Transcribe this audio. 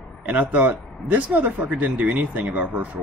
And I thought, this motherfucker didn't do anything about Herschel.